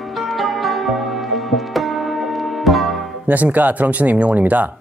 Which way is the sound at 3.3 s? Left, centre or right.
Right.